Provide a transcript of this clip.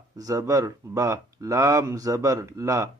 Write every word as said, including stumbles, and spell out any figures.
जबर बा, लाम जबर ला।